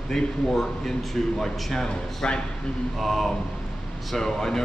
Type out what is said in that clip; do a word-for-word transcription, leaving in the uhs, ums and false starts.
They pour into like channels. Right. Mhm. Um, so I know.